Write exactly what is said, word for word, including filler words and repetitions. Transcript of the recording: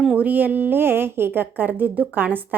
ಉರಿಯಲ್ಲೇ ಈಗ ಕರೆದಿದ್ದು ಕಾಣಿಸ್ತಾ.